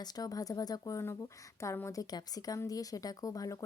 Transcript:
পেঁয়াজটাও ভাজা ভাজা করে নেবো। তার মধ্যে ক্যাপসিকাম দিয়ে সেটাকেও ভালো করে।